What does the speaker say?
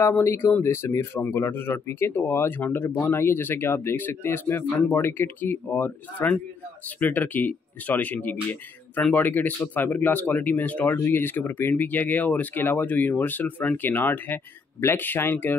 अस्सलाम, this Sameer from gulautos.pk। तो आज होंडा रिबॉर्न आई है, जैसे कि आप देख सकते हैं इसमें front body kit की और फ्रंट स्प्लिटर की इंस्टॉलेशन की गई है। Front body kit इस वक्त fibre glass quality में इंस्टॉल्ड हुई है, जिसके ऊपर पेंट भी किया गया है। और इसके अलावा जो यूनिवर्सल फ्रंट के नाट है ब्लैक शाइन।